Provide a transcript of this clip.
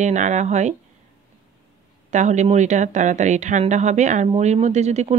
নাড়া হয় তাহলে মুড়িটা তাড়াতাড়ি ঠান্ডা হবে। আর মুড়ির মধ্যে যদি কোনো